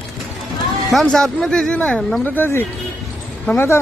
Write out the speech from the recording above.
Ma'am साथ में दीजिए ना, नम्रता जी, नम्रता।